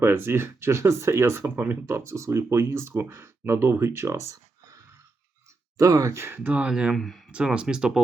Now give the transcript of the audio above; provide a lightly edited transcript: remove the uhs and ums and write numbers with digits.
І через це я запам'ятав цю свою поїздку на довгий час. Так, далі. Це у нас місто.